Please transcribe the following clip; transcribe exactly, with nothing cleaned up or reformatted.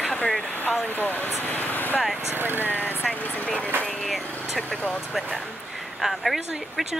Covered all in gold, but when the Siamese invaded, they took the gold with them. Um, originally, originally.